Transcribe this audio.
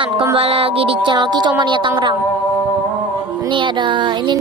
Kembali lagi di channel Kicaumania Tangerang. Ini ada ini.